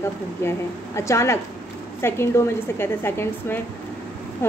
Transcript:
हो गया है। अचानक सेकंडों में, जिसे कहते हैं सेकंड्स में।